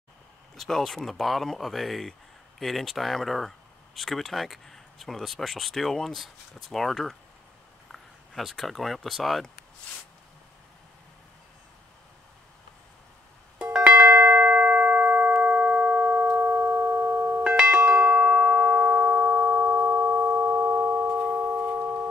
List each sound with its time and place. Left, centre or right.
0.6 s speech: centre
13.8 s ding-dong: right
14.2 s music: right
17.4 s doorbell: centre
18.1 s music: right
21.4 s singing bowl: right